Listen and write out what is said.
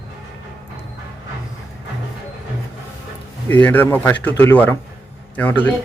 ఇది ఏంటిదమ్మా ఫస్ట్ తొలివారం ఏమంటుంది?